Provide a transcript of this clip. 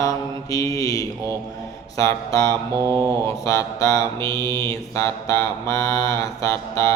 งที่หก Sattamo sattamī sattamā satta.